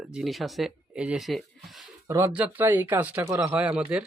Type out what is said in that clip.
জিনিস আছে। এই যে সে রথযাত্রায় এই কাজটা করা হয় আমাদের।